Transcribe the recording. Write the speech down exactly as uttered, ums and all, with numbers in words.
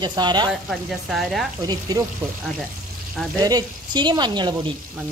പഞ്ചസാര, പഞ്ചസാര, ഒരു ഇത്തിരി ഉപ്പ്, അതെ, അത് ഒരു ഇച്ചിരി മഞ്ഞൾ പൊടി.